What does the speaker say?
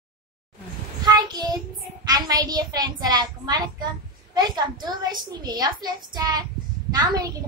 Hi kids and my dear friends, எல்லாருக்கும் வணக்கம். Welcome to Varshini way of lifestyle. நாம இன்னைக்கு